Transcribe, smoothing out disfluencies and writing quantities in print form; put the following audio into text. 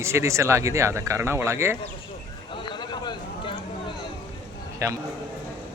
ನಿಷೇಧಿಸಲಾಗಿದೆ. ಆದ ಕಾರಣ ಒಳಗೆ.